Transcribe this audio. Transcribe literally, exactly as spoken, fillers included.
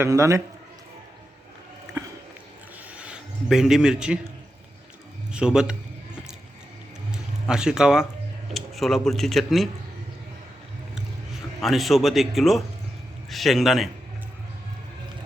शेंगदाणे, भेंडी मिरची सोबत अशी कावा सोलापूरची चटणी आणि सोबत एक किलो शेंगदाणे.